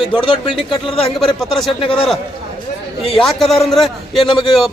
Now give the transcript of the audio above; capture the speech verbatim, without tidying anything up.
ದೊಡ್ಡ ದೊಡ್ಡ ಬಿಲ್ಡಿಂಗ್ ಕಟ್ಲಾರ್ದ ಹಂಗೆ ಬರೀ ಪತ್ರ ಶೆಡ್ನಾಗ ಅದಾರ. ಈ ಯಾಕೆ ಅದಾರ ಅಂದ್ರೆ, ಏ ನಮಗೆ.